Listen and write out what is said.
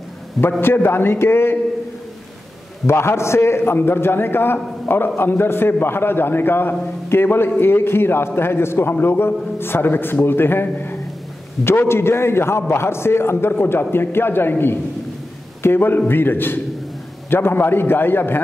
बच्चेदानी के बाहर से अंदर जाने का और अंदर से बाहर जाने का केवल एक ही रास्ता है, जिसको हम लोग सर्विक्स बोलते हैं। जो चीज़ें यहाँ बाहर से अंदर को जाती हैं, क्या जाएंगी? केवल वीरज। जब हमारी गाय या भैंस।